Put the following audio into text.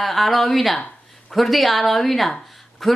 Elawî ne. Kurdî Elawî ne.